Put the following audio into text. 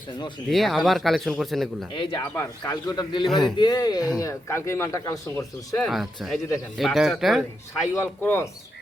দিয়ে আবার কালেকশন করছেন এগুলা। এই যে আবার কালকে ওটা ডেলিভারি দিয়ে কালকে এই মালটা কালেকশন করছে, বুঝছেন? আচ্ছা। এই যে দেখেন, এটা একটা সাইওয়াল ক্রস।